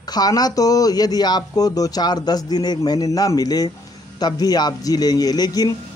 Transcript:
खाना तो यदि आपको 2, 4, 10 दिन, एक महीने ना मिले तब भी आप जी लेंगे, लेकिन।